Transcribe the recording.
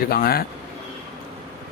இருக்காங்க.